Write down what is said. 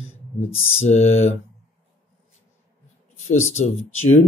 And it's 1st of June.